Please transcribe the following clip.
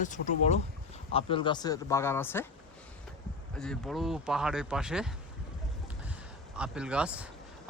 ছোট বড় আপেল গাছের বাগান আছে, যে বড় পাহাড়ের পাশে আপেল গাছ।